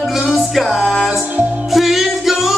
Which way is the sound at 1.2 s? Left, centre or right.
Right.